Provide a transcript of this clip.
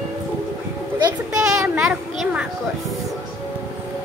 तो देख सकते हैं मैं रखूँगी मार्कोस।